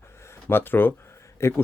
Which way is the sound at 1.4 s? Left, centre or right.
Left.